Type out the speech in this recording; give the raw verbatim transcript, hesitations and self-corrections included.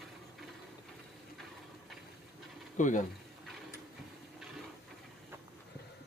Go again.